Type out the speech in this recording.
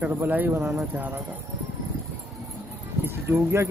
करबलाई बनाना चाह रहा था। इस जोगिया।